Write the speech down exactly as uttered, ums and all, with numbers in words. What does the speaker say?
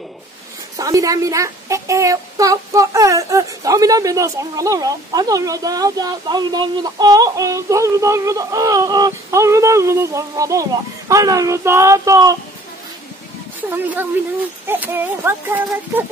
Samina mina eh eh go go eh eh. Samina mina samina mina da da samina mina oh oh samina mina oh oh samina mina samina mina da da. Samina mina eh eh waka waka.